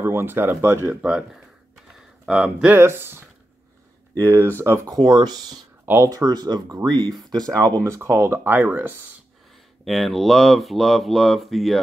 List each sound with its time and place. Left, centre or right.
0.0 s speech: right
1.0 s speech: centre
2.8 s speech: right
4.8 s speech: right
9.8 s speech: centre